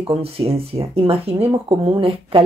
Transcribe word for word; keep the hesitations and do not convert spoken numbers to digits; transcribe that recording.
Conciencia. Imaginemos como una escalera.